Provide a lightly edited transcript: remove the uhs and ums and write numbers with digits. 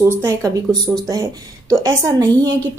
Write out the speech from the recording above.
सोचता है, कभी कुछ सोचता है। तो ऐसा नहीं है कि।